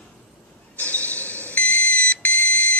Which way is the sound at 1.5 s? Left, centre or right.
Left.